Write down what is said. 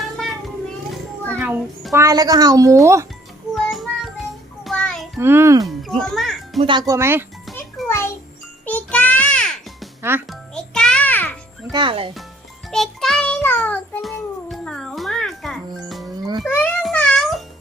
มากเลยไม่กลัว เห่าควายแล้วก็เห่าหมู กลัวมากเลยกลัว อืม กลัวมาก มึงตากลัวไหม ไม่กลัวปีก้า ฮะ ปีก้า ไม่กล้าเลย ปีก้าหลอกกันหนาวมากอ่ะ อืม เฮ้ยหนาว